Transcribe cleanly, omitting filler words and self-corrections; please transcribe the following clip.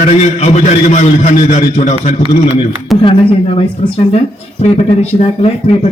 ചടങ്ങ് ഔപചാരികമായി ഉദ്ഘാടനം ചെയ്ത് അറിയിച്ചുകൊണ്ട് അവസാനിപ്പിക്കുന്നു. നന്ദി. ഉദ്ഘാടനം ചെയ്ത വൈസ് പ്രസിഡന്റ്, പ്രിയപ്പെട്ട രക്ഷിതാക്കളെ, പ്രിയപ്പെട്ട